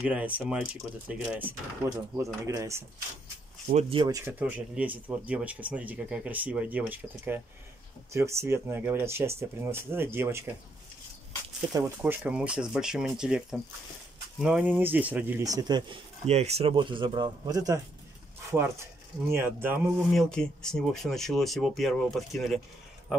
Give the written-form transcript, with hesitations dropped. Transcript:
Играется мальчик, вот это играется. Вот он играется. Вот девочка тоже лезет. Вот девочка, смотрите, какая красивая девочка такая. Трехцветная, говорят, счастье приносит. Это девочка. Это вот кошка Муся с большим интеллектом. Но они не здесь родились, это я их с работы забрал. Вот это фарт, не отдам его мелкий, с него все началось, его первого подкинули. А